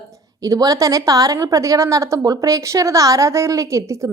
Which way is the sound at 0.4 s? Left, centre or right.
Right.